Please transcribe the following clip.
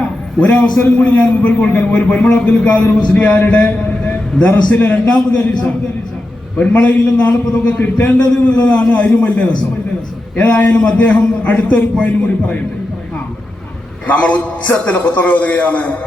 ഒരവസരം കൂടി ഞാൻ മുമ്പിൽ കൊടുക്കാൻ. ഒരു പൊന്മള അബ്ദുൽ ഖാദർ മുസ്ലിയാരുടെ ദർസിലെ രണ്ടാമത് ഹദീസാണ്. പൊന്മളയിൽ നിന്നാണ് ഇപ്പൊ ഇതൊക്കെ കിട്ടേണ്ടത് എന്നുള്ളതാണ് അതിലും വലിയ രസം. ഏതായാലും അദ്ദേഹം അടുത്തൊരു പോയിന്റ് കൂടി പറയട്ടെ. നമ്മൾ ഉച്ചത്തിൽ ഖുത്ബ ഓതുകയാണ്.